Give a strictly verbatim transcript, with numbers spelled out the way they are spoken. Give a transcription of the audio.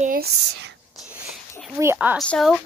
This. We also